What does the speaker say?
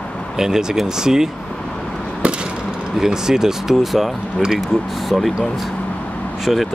And as you can see the stools are really good, solid ones. Show that.